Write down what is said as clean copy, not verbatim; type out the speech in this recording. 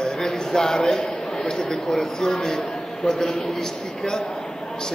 Realizzare questa decorazione quadraturistica.